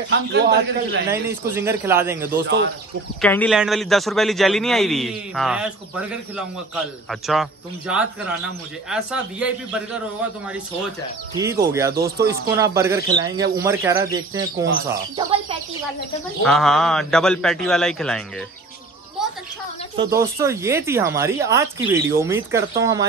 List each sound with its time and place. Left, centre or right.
0.1 s a man's voice: right
1.1 s a man's voice: centre
11.3 s speech: centre
16.4 s a man's voice: centre
20.2 s speech: centre